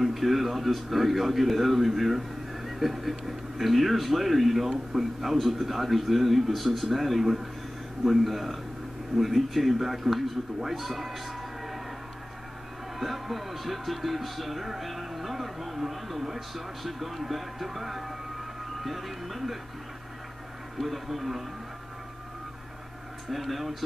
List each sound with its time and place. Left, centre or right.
0.0 s speech: centre
13.0 s speech: centre
20.7 s speech: centre
23.3 s speech: centre